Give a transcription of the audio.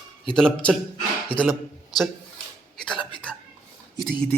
इथं लप, चल इथं लप, चल इथं लप, इथं इथे इथे.